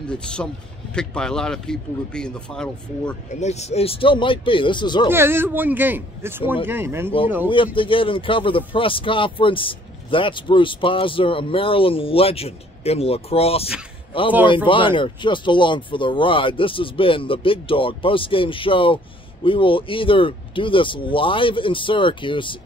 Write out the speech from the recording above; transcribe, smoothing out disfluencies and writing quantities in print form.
That's some picked by a lot of people to be in the Final Four. And they still might be. This is early. Yeah, this is one game. It's one game. And, well, you know, we have to get and cover the press conference. That's Bruce Posner, a Maryland legend in lacrosse. I'm Wayne Viener, just along for the ride. This has been the Big Dog Postgame Show. We will either do this live in Syracuse.